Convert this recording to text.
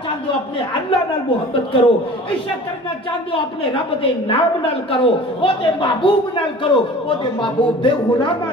چاہندے ہو، اپنے اللہ نال محبت کرو۔ عشق کرنا چاہندے ہو، اپنے رب دے نام نال کرو، اوہدے محبوب نال کرو، اوہدے محبوب دے غلاماں۔